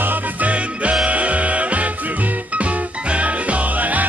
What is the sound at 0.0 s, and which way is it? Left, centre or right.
Music, right.